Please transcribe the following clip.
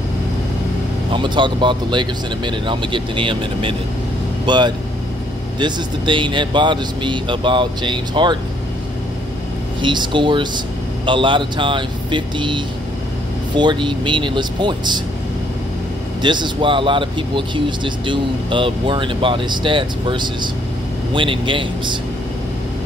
I'm going to talk about the Lakers in a minute. I'm going to get to them in a minute. But this is the thing that bothers me about James Harden. He scores a lot of times 50, 40 meaningless points. This is why a lot of people accuse this dude of worrying about his stats versus winning games.